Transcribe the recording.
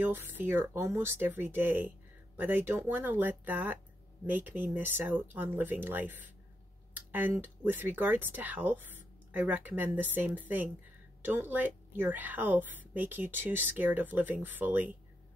Fear almost every day, but I don't want to let that make me miss out on living life. And with regards to health, I recommend the same thing. Don't let your health make you too scared of living fully.